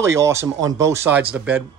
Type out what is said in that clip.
Really awesome on both sides of the bed.